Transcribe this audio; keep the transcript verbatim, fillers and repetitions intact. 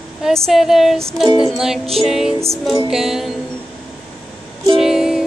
I say there's nothing like chain smoking. Gee.